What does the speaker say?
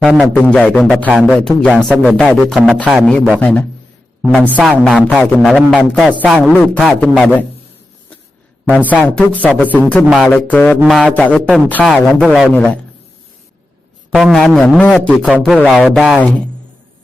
แล้วมันเป็นใหญ่เป็นประธานด้วยทุกอย่างสำเร็จได้ด้วยธรรมธาตุนี้บอกให้นะ มันสร้างนามธาตุขึ้นมาแล้วมันก็สร้างรูปธาตุขึ้นมาด้วย มันสร้างทุกสรรพสิ่งขึ้นมาเลยเกิดมาจากไอ้ต้นธาตุของพวกเรานี่แหละ เพราะงั้นเนี่ยเมื่อจิตของพวกเราได้